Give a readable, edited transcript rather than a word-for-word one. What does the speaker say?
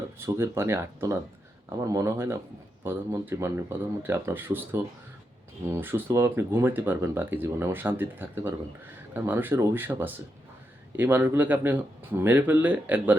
চোখের পানি আর্তনাদ, আমার মনে হয় না প্রধানমন্ত্রী, মাননীয় প্রধানমন্ত্রী, আপনার সুস্থভাবে আপনি ঘুমাইতে পারবেন বাকি জীবনে এবং শান্তিতে থাকতে পারবেন। কারণ মানুষের অভিশাপ আছে। এই মানুষগুলোকে আপনি মেরে ফেললে একবারে।